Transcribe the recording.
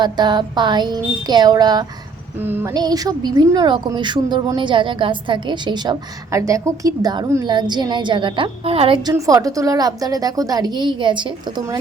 পাতা, পাইন, কেওড়া, মানে এইসব বিভিন্ন রকমের সুন্দরবনে যা যা গাছ থাকে সেই সব। আর দেখো কি দারুণ লাগছে না এই জায়গাটা। আর আরেকজন ফটো তোলার আবদারে দেখো দাঁড়িয়েই গেছে, তো তোমরা।